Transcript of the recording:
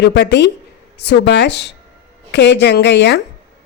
Tirupati, Subhash, K Jangaiah.